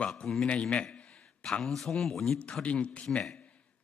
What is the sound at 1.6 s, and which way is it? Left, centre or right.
Speech, centre.